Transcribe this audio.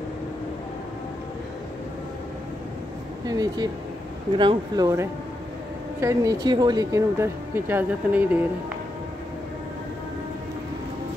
ये नीचे ground floor है, शायद नीचे हो लेकिन उधर इजाज़त नहीं दे रहे।